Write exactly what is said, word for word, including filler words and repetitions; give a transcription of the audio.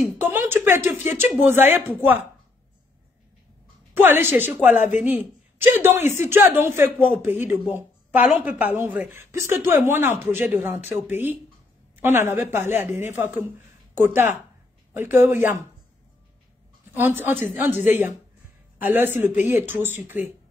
Comment tu peux être fier? Tu bosaillais pourquoi? Pour aller chercher quoi, l'avenir? Tu es donc ici, tu as donc fait quoi au pays de bon? Parlons peu, parlons vrai. Puisque toi et moi, on a un projet de rentrer au pays. On en avait parlé la dernière fois que Kota, que Yam. On, on, on disait Yam. Alors si le pays est trop sucré.